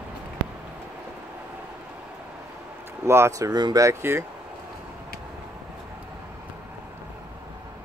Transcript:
Lots of room back here.